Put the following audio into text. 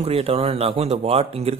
Create ஆகணும்னா என்ன ஆகும்? இந்த இங்கே.